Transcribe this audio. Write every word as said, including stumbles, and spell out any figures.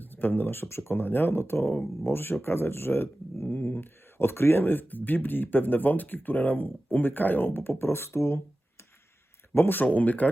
pewne nasze przekonania, no to może się okazać, że odkryjemy w Biblii pewne wątki, które nam umykają, bo po prostu, bo muszą umykać.